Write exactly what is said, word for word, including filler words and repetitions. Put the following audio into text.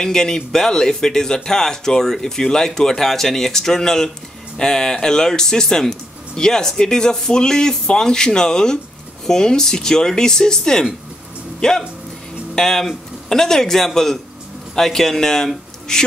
Ring any bell if it is attached, or if you like to attach any external uh, alert system. Yes, it is a fully functional home security system. Yeah. Um, another example I can um, show.